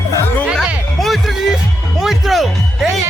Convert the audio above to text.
নোংরা পবিত্র জিনিস, পবিত্র। এই।